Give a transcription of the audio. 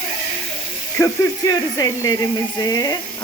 Köpürtüyoruz ellerimizi.